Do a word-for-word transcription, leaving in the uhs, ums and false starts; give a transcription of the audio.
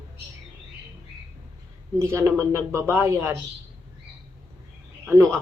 Hindi ka naman nagbabayad. Ano?